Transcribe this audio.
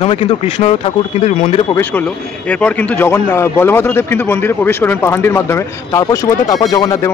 কিন্তু কৃষ্ণ ঠাকুর কিন্তু মন্দিরে প্রবেশ করলো। এরপর কিন্তু বলভদ্রদেব কিন্তু মন্দিরে প্রবেশ করবেন পাহান্ডির মাধ্যমে, তারপর সুভদ্রা, তারপর জগন্নাথ দেব।